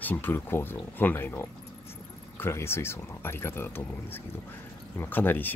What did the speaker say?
シンプル構造、本来のクラゲ水槽のあり方だと思うんですけど、今かなり。